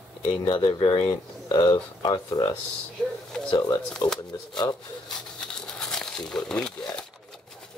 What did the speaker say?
Another variant of Arthros. So let's open this up, see what we get.